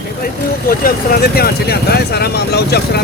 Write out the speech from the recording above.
بھائی، توں اچ افسراں دے دھیان چ لیاندا ایہہ سارا معاملہ اچ افسراں؟